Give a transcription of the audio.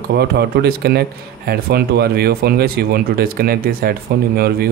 About how to disconnect headphone to our Vivo phone guys. You want to disconnect this headphone in your Vivo.